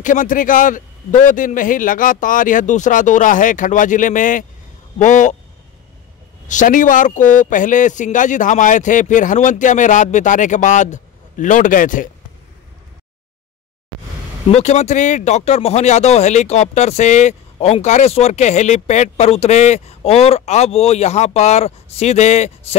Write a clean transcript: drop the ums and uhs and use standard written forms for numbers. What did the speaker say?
मुख्यमंत्री का 2 दिन में ही लगातार यह दूसरा दौरा है खंडवा जिले में। वो शनिवार को पहले सिंगाजी धाम आए थे, फिर हनुवंतिया में रात बिताने के बाद लौट गए थे। मुख्यमंत्री डॉक्टर मोहन यादव हेलीकॉप्टर से ओंकारेश्वर के हेलीपैड पर उतरे और अब वो यहां पर सीधे।